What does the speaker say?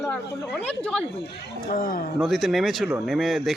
আর করলো, অনেক জল দিই। নদীতে নেমেছিল, নেমে।